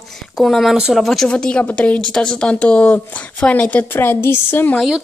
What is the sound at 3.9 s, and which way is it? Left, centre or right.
Speech, left.